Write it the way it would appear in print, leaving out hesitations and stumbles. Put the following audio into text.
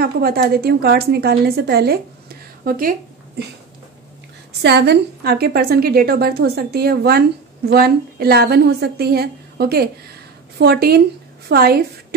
आपको बता देती हूँ कार्ड्स निकालने से पहले। ओके, 7 आपके पर्सन की date of birth हो सकती है, 1 1 11 हो सकती है। ओके, 14 5 2।